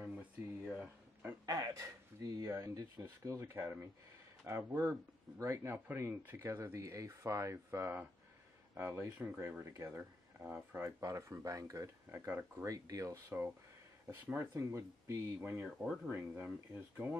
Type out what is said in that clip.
I'm at the Indigenous Skills Academy. We're right now putting together the A5 laser engraver together. I bought it from Banggood. I got a great deal, so a smart thing would be when you're ordering them is go.